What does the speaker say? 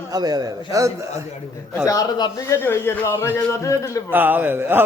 അതെ അതെ അതെ. പക്ഷെ ആരുടെ സർട്ടിഫിക്കറ്റ് ചോദിക്കരുത്, ആരുടെ സർട്ടിഫിക്കറ്റ് ഇല്ല. ആ, അതെ അതെ.